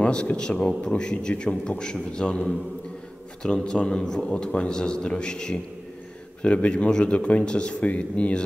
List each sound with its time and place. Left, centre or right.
0.0 s a man's voice: left
3.4 s a man's voice: centre